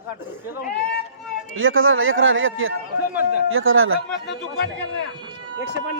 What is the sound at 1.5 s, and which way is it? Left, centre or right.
A man's voice, right.